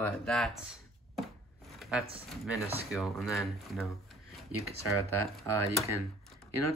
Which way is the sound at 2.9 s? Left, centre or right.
Centre.